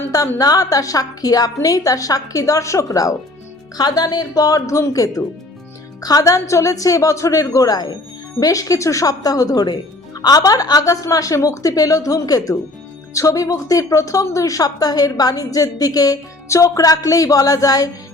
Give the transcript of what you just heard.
জানতাম না, তার সাক্ষী আপনি, তার সাক্ষী দর্শকরাও। খাদানের পর ধূমকেতু। খাদান চলেছে বছরের গোড়ায় বেশ কিছু সপ্তাহ ধরে। আবার আগস্ট মাসে মুক্তি পেল ধূমকেতু। ছবি মুক্তির প্রথম 2 সপ্তাহের বাণিজ্যের দিকে চোখ রাখলেই বলা যায়,